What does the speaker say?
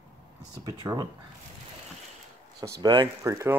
That's the picture of it. So that's the bag, pretty cool.